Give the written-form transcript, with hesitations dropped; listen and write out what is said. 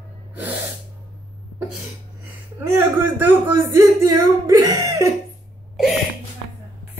Me acostó con 7 hombres.